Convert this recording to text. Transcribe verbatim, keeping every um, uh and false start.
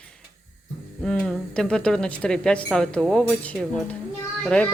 М, Температуру на чотири-п'ять ставити овочі, от, риба.